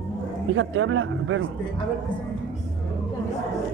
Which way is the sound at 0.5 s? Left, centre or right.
Right.